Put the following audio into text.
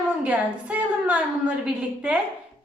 Maymun geldi. Sayalım maymunları birlikte.